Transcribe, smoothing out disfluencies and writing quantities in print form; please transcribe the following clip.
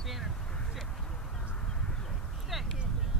Banner, sit. Stay.